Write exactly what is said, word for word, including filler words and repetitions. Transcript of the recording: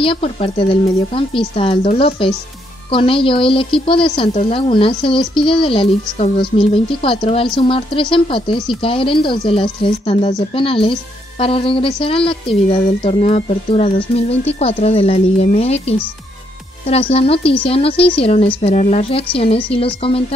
Por parte del mediocampista Aldo López. Con ello, el equipo de Santos Laguna se despide de la Leagues Cup dos mil veinticuatro al sumar tres empates y caer en dos de las tres tandas de penales para regresar a la actividad del torneo Apertura dos mil veinticuatro de la Liga M X. Tras la noticia, no se hicieron esperar las reacciones y los comentarios.